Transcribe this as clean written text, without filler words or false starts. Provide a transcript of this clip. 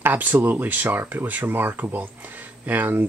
Absolutely sharp. It was remarkable. And